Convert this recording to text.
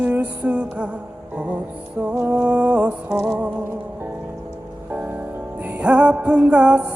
수가 없어서 내 아픈 가슴.